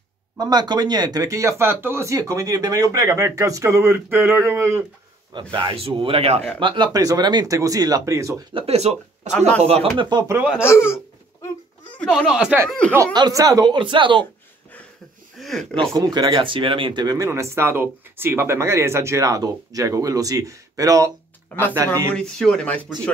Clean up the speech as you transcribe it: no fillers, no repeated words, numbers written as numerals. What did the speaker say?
Ma manco per niente, perché gli ha fatto così, è come dire Mario Brega, mi è cascato per terra come... Ma dai, su, raga, ma l'ha preso veramente così, l'ha preso. L'ha preso. Aspetta un po', fammi un po' provare un attimo. No, no, aspetta, no, alzato, alzato. No, comunque ragazzi, veramente, per me non è stato... Sì, vabbè, magari è esagerato, Dzeko, quello sì, però... Al massimo una munizione, ma espulsione.